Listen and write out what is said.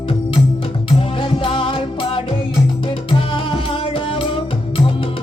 முழந்தாள் படியிட்டு தாழவும்.